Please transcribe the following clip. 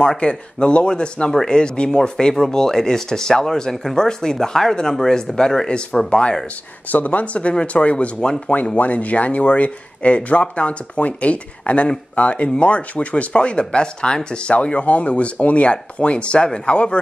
Market, the lower this number is, the more favorable it is to sellers, and conversely, the higher the number is, the better it is for buyers. So the months of inventory was 1.1 in January. It dropped down to 0.8, and then in March, which was probably the best time to sell your home, it was only at 0.7. However,